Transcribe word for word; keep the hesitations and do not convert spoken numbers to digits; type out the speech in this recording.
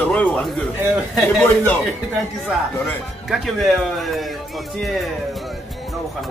Roy wa ngere. Ebo ilo. Thank you, sir. Correct. Kake me ọtí ẹ náà.